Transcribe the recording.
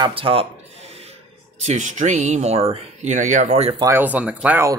Laptop to stream, or you know, you have all your files on the cloud.